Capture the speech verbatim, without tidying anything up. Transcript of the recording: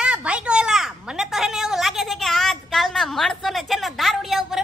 ભાઈ ગોયલા, મને તો હેને એવું લાગે છે કે આજકાલના માણસોને છે ને દારૂડિયા ઉપર.